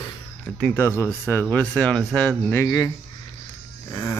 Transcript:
I think that's what it says. What does it say on his head? Nigger?